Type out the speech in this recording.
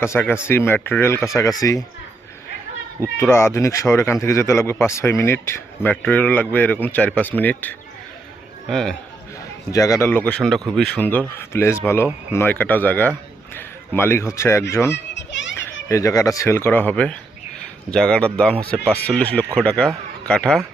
কাছাকাছি, metro rail কাছাকাছি। উত্তরা আধুনিক শহর এখান থেকে যেতে লাগবে 5-6 মিনিট, মেট্রো রেলও লাগবে এরকম 4-5 মিনিট। হ্যাঁ, জায়গাটার লোকেশনটা খুবই সুন্দর, প্লেস ভালো, 9 কাঠা জায়গা, মালিক হচ্ছে একজন। এই জায়গাটা সেল করা হবে। জায়গাটার দাম হচ্ছে 45 লক্ষ টাকা কাঠা।